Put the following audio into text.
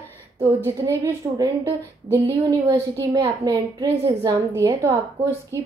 तो जितने भी स्टूडेंट दिल्ली यूनिवर्सिटी में आपने एंट्रेंस एग्ज़ाम दिया है तो आपको इसकी